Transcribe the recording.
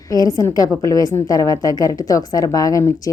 వేరుశనగకాయ పప్పులు వేసిన తర్వాత గరిటెతో ఒకసారి బాగా మిక్స్.